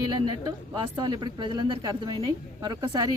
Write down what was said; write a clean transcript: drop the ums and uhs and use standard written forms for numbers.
అన్నట్టు వాస్తవాలు ఇప్పటికి ప్రజలందరికీ అర్థమైనాయి. మరొకసారి.